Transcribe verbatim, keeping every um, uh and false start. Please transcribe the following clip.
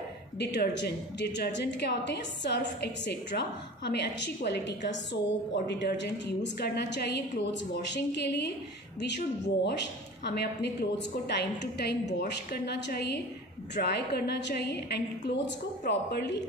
Detergent. Detergent क्या होते हैं? Surf etcetera. हमें अच्छी क्वालिटी का सोप और डिटर्जेंट यूज़ करना चाहिए क्लोथ्स वॉशिंग के लिए। We should wash, हमें अपने क्लोथ्स को time to time wash करना चाहिए, ड्राई करना चाहिए एंड क्लोथ्स को प्रॉपरली।